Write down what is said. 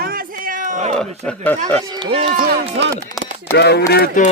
안녕하세요. 도솔산. 자, 우리 또.